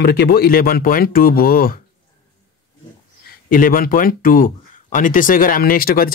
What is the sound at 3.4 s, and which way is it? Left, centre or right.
Speech, left.